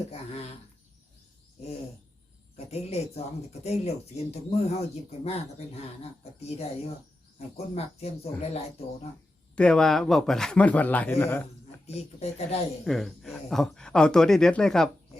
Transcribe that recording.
ก็หา เออ กระติกเลขสองกระติกเลขศูนย์ทุกมือเฮาหยิบขึ้นมาก็เป็นหาเนาะก็ตีได้อยู่ให้คนมักเสี่ยงโชคหลายๆตัวเนาะ แต่ว่าเว้าไปหลายมันวันหลายเนาะ เออตีไปก็ได้ เออ เออ เอาตัวที่เด็ดเลยครับ